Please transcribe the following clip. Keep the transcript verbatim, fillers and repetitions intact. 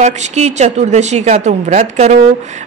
पक्ष की चतुर्दशी का तुम व्रत करो।